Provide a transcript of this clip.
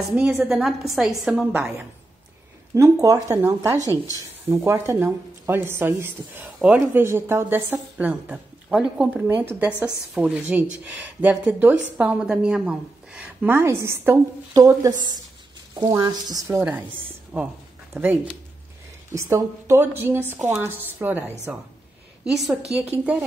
As minhas é danado pra sair samambaia. Não corta não, tá, gente? Não corta não. Olha só isso. Olha o vegetal dessa planta. Olha o comprimento dessas folhas, gente. Deve ter 2 palmos da minha mão. Mas estão todas com hastes florais, ó. Tá vendo? Estão todinhas com hastes florais, ó. Isso aqui é que interessa.